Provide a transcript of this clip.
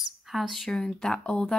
has shown that although